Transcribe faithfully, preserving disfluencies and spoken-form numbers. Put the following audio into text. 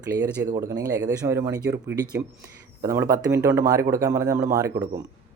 Clear ചെയ്ത് കൊടുക്കണമെങ്കിൽ ഏകദേശം ഒരു മണിക്കൂർ പിടിക്കും. ഇപ്പോൾ നമ്മൾ പത്ത് മിനിറ്റ് കൊണ്ട് മാറി കൊടുക്കാൻ പറഞ്ഞാൽ നമ്മൾ മാറിക്കൊടുക്കും.